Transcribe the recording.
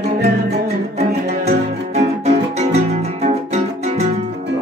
لابويا.